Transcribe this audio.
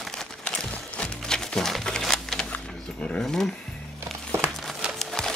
Так, заберемо.